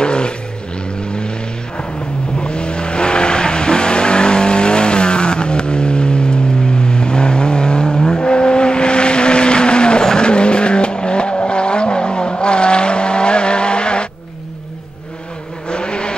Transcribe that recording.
(no speech)